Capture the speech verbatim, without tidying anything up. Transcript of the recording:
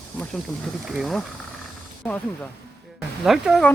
말씀 좀 드릴게요. 고맙습니다. 예, 날짜가.